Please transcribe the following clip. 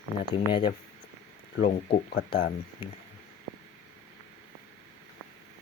นะถึงแม้จะ ลงกุก็ตามนะ